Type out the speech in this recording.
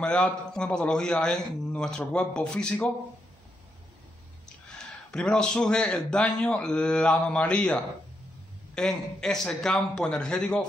Una patología en nuestro cuerpo físico. Primero surge el daño, la anomalía en ese campo energético.